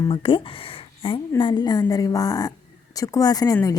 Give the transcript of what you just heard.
നമുക്ക് നല്ല എന്താ പറയുക, ചുക്ക് വാസനയൊന്നുമില്ല.